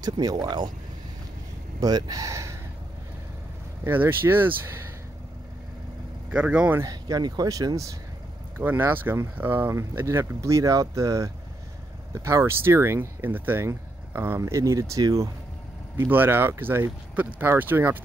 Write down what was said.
Took me a while, but yeah, there she is. Got her going. Got any questions, go ahead and ask them. I did have to bleed out the power steering in the thing. It needed to be bled out because I put the power steering off to